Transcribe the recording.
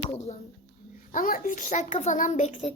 Kullandım. Ama 3 dakika falan beklet.